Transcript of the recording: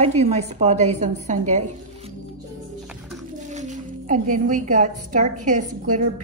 I do my spa days on Sunday. And then we got Starkist Glitter